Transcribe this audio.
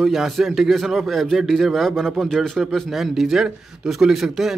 तो यहाँ से integration of f z d z बराबर 1 upon z square plus 9 dz, तो इसको लिख सकते हैं।